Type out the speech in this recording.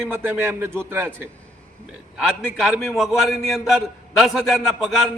મતે મેં એમને જોતર્યા છે. આજની કારમી મોંઘવારીની અંદર 10,000ના પગાર.